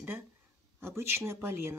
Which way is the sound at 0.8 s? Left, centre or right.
Right.